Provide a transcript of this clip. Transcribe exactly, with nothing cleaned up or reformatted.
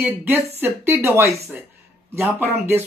ये gas safety device है, जहां पर हम गैस।